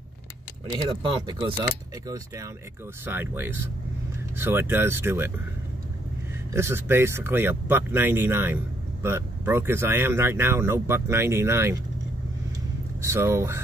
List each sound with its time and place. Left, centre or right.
0.8 s speech: right
6.5 s speech: centre
13.0 s speech: centre